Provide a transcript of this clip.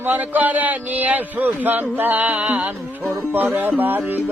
মন করে নিয়ে সুসন্তান সুর পরে বাড়ি।